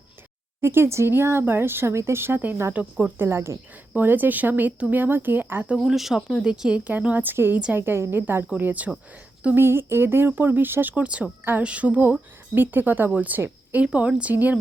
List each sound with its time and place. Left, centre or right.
0.6 s speech: right
5.8 s speech: centre; by 8.4 s right
8.5 s speech: centre
9.6 s speech: right